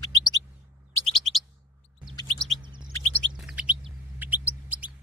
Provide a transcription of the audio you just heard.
(no speech)